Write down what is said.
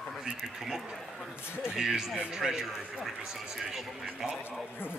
If he could come up. He is the treasurer of the Cricket Association of Nepal.